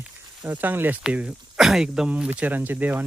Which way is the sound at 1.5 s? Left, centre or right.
Centre.